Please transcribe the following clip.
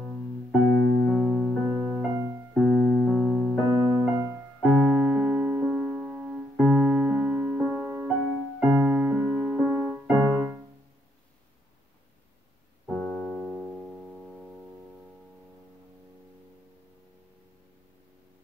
(no speech)